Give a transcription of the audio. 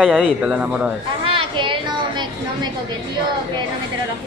Calladito, el enamorado. Ajá, que él no me coqueteó, que él no me tiró los